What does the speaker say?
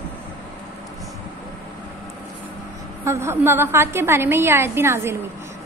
मवाख़ात के बारे में ये आयत भी नाजिल हुई।